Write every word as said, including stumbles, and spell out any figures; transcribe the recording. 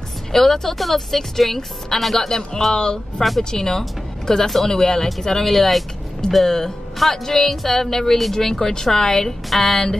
It was a total of six drinks and I got them all Frappuccino because that's the only way I like it. I don't really like the hot drinks. I've never really drank or tried, and